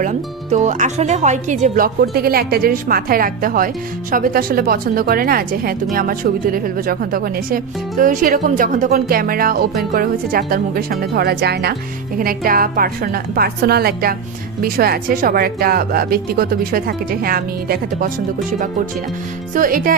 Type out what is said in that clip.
করলাম। তো আসলে হয় কি যে ব্লগ করতে গেলে একটা জিনিস মাথায় রাখতে হয়, সবে তো আসলে পছন্দ করে না যে হ্যাঁ তুমি আমার ছবি তুলে ফেলবে যখন তখন এসে। তো সেরকম যখন তখন ক্যামেরা ওপেন করে হচ্ছে যার তার মুখের সামনে ধরা যায় না। এখানে একটা পার্সোনাল একটা বিষয় আছে, সবার একটা ব্যক্তিগত বিষয় থাকে যে হ্যাঁ আমি দেখাতে পছন্দ করছি বা করছি না। সো এটা।